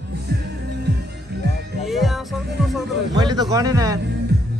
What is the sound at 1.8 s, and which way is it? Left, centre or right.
Music, centre.